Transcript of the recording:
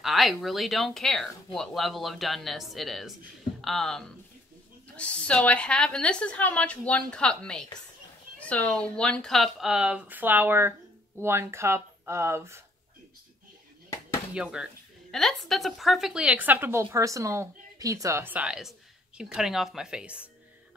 I really don't care what level of doneness it is. So I have, and this is how much 1 cup makes. So 1 cup of flour, 1 cup of yogurt. And that's a perfectly acceptable personal pizza size. Keep cutting off my face.